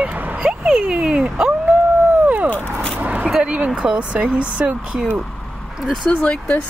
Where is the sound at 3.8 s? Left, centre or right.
Centre.